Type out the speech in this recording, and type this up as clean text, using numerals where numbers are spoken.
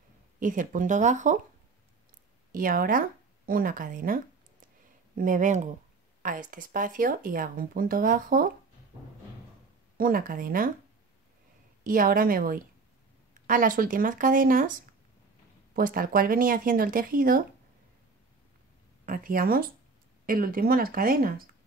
Hice el punto bajo y ahora una cadena. Me vengo a este espacio y hago un punto bajo, una cadena, y ahora me voy a las últimas cadenas, pues tal cual venía haciendo el tejido, hacíamos el último las cadenas.